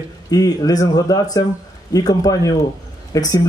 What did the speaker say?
І лізингодавцям, і компанію «Ексім».